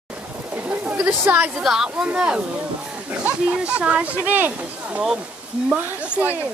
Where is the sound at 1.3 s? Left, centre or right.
Right.